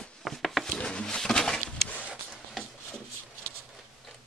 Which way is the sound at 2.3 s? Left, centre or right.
Centre.